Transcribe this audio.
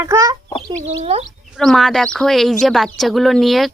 মা দেখো এই যে বাচ্চাগুলো নিয়ে।